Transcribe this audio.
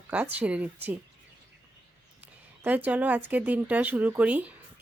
কাজ সেরে নিচ্ছি। তাই চলো আজকের দিনটা শুরু করি।